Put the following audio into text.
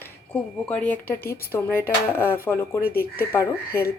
খুব উপকারী একটা টিপস, তোমরা এটা ফলো করে দেখতে পারো, হেল্প।